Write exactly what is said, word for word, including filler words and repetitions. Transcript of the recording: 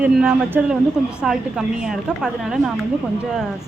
நான் வச்சதில் வந்து கொஞ்சம் சால்ட்டு கம்மியாக இருக்குது. அப்போ அதனால நான் வந்து கொஞ்சம்.